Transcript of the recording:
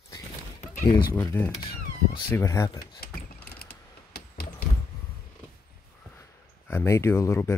It is what it is. We'll see what happens. I may do a little bit.